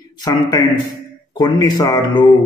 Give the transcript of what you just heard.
Sometimes కొన్నిసార్లు.